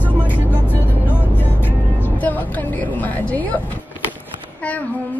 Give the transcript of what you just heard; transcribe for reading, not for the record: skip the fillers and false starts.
Kita makan di rumah aja yuk. I am home.